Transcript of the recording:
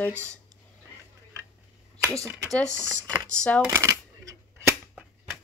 It's just a disc itself.